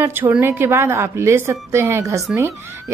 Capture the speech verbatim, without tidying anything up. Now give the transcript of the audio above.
छोड़ने के बाद आप ले सकते हैं घसनी।